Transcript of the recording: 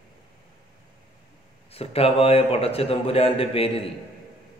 സൃഷ്ടാവായ പടച്ച തമ്പുരാന്റെ പേരിൽ.